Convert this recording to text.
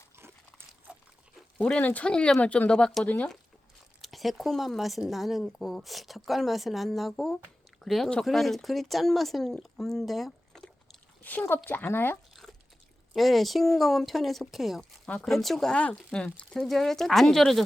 올해는 천일염을 좀 넣어봤거든요. 새콤한 맛은 나는 거, 젓갈 맛은 안 나고. 그래요? 젓갈을 그리 짠 맛은 없는데요. 싱겁지 않아요? 예, 싱거운 편에 속해요. 아, 그럼 배추가 응. 덜 절여졌지? 안 절여졌.